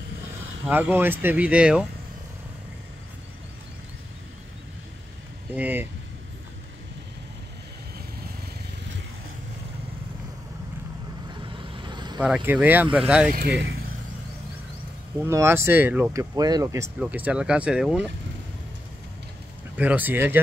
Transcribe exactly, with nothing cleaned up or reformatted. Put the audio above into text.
Hago este video eh, para que vean, ¿verdad?, de que uno hace lo que puede, lo que, lo que está al alcance de uno. Pero si él ya